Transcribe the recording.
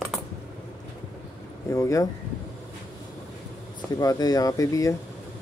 ये हो गया। इसके बाद है यहाँ पे भी है।